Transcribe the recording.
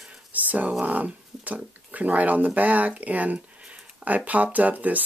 So I can write on the back, and I popped up this